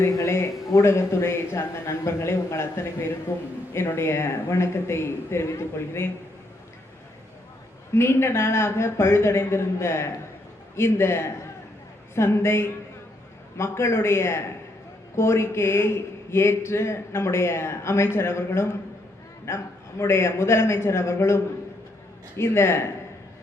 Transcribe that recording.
ஊடகத்துறையை சார்ந்த நண்பர்களே, உங்கள் அத்தனை பேருக்கும் என்னுடைய வணக்கத்தை தெரிவித்துக் கொள்கிறேன். நீண்ட நாளாக பழுதடைந்திருந்த இந்த சந்தை மக்களுடைய கோரிக்கையை ஏற்று நம்முடைய அமைச்சர் அவர்களும் நம்முடைய முதலமைச்சர் அவர்களும் இந்த